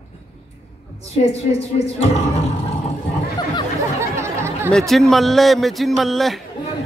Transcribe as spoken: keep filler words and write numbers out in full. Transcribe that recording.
Straight, straight, straight, straight. Machine malle, machine malle.